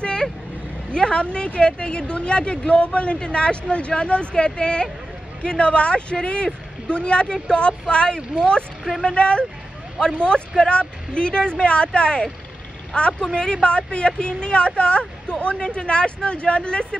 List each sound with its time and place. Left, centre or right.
0.0 s vehicle: left
0.9 s a woman's voice: left